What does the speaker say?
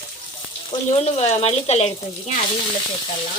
கொஞ்சோண்டு மல்லித்தழை எடுத்து வச்சுக்கேன், அதையும் உள்ளே சேர்த்தரலாம்.